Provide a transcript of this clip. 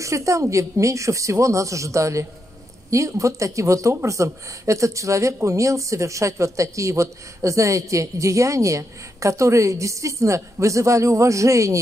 Шли там, где меньше всего нас ждали. И вот таким вот образом этот человек умел совершать вот такие вот, знаете, деяния, которые действительно вызывали уважение.